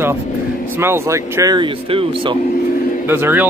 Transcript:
Stuff. Smells like cherries too, so does a real